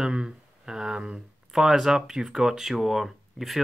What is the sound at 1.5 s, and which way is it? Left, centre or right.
Speech, centre.